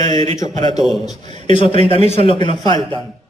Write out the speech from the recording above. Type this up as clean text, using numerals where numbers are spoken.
De derechos para todos. Esos 30.000 son los que nos faltan.